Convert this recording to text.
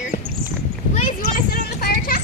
Blaze, you want to sit on the fire truck?